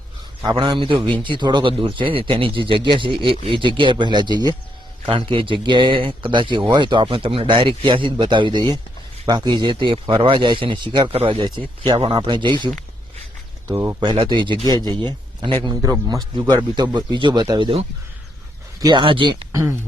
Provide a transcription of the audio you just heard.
આપણા મિત્રો વિંછી થોડોક દૂર છે, તેની જે જગ્યા છે એ જગ્યાએ પહેલાં જઈએ, કારણ કે એ જગ્યાએ કદાચ એ હોય તો આપણે તમને ડાયરેક્ટ ત્યાંથી જ બતાવી દઈએ. બાકી જે તે ફરવા જાય છે અને શિકાર કરવા જાય છે ત્યાં પણ આપણે જઈશું. તો પહેલાં તો એ જગ્યાએ જઈએ. અને એક મિત્રો મસ્ત જુગાડ બીજો બતાવી દઉં કે આ જે